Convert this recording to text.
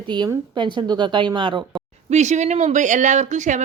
Pension തുക കൈമാറും. വിഷുവിന് മുമ്പ് എല്ലാവർക്കും ക്ഷേമ.